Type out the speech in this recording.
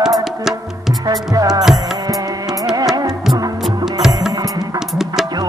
सजाए तुमने।